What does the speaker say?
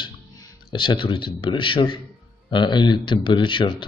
Saturated pressure، ال temperature.